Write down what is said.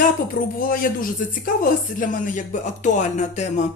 Я попробувала, я дуже зацікавилася, для мене якби актуальна тема.